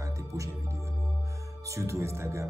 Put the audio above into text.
rate pwochen videyo nou yo. Sitou Instagram.